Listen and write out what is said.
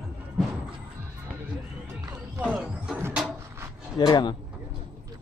జరగనా?